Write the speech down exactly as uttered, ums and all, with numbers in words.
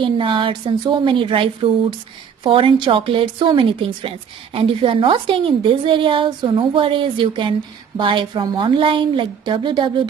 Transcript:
Nuts and so many dry fruits, foreign chocolates, so many things, friends. And if you are not staying in this area, so no worries, you can buy from online like w w.